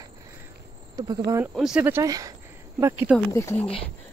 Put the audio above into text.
तो भगवान उनसे बचाए, बाकी तो हम देख लेंगे।